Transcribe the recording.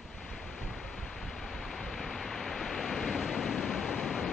(no speech)